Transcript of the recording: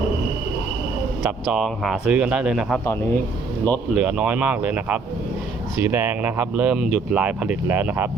จับจองหาซื้อกันได้เลยนะครับ ตอนนี้รถเหลือน้อยมากเลยนะครับ สีแดงนะครับ เริ่มหยุดลายผลิตแล้วนะครับ